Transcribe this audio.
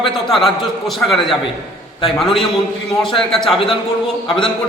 তথা রাজ্য কোষাগারে যাবে। তাই মাননীয় মন্ত্রী মহাশয়ের কাছে আবেদন করছি।